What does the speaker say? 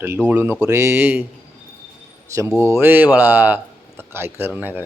लोळू नको रे शंभू, ए बाळा, आता काय कर नाही.